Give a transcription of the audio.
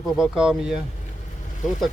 По бокам є. Тут.